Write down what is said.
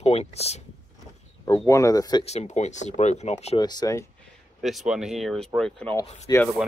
points, or one of the fixing points is broken off, should I say. This one here is broken off. The other one